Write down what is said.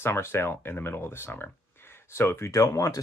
Summer sale in the middle of the summer. So if you don't want to